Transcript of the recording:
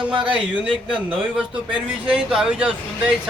માં કઈ યુનિક ને નવી વસ્તુ પહેરવી છે તો આવી જાઓ સુંદરી.